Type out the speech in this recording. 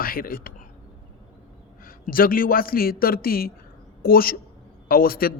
बाहेर येतो. जगली वाचली तर ती कोश अवस्थेत.